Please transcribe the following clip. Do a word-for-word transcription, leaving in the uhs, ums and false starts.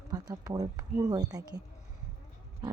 পাতা পড়ে ভুর হয়ে থাকে।